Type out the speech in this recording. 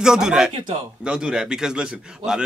Don't do that. I like it though. Don't do that because listen, a lot of